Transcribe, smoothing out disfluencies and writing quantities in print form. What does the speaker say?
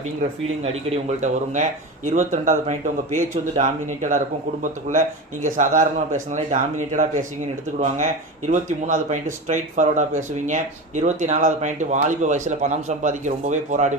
அப்படிங்கிற ஃபீலிங் அடிக்கடி உங்கள்கிட்ட வருங்க. 22வது பாயிண்ட், உங்கள் பேச்சு வந்து டாமினேட்டடாக இருக்கும். குடும்பத்துக்குள்ளே நீங்கள் சாதாரணமாக பேசினாலே டாமினேட்டடாக பேசுவீங்கன்னு எடுத்துக்கிடுவாங்க. 23வது பாயிண்ட்டு, ஸ்ட்ரைட் ஃபார்வர்டாக பேசுவீங்க. 24வது பாயிண்ட்டு, வாலிப வயசில் பணம் சம்பாதிக்க ரொம்பவே போராடுவீங்க.